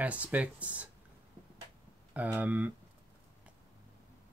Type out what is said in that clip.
Aspects.